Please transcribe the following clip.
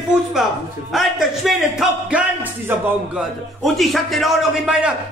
Fuß machen. Alter Schwede, taugt gar nichts, dieser Baumgarten. Und ich hab den auch noch in meiner...